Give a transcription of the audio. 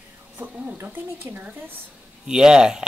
Ooh, don't they make you nervous? Yeah,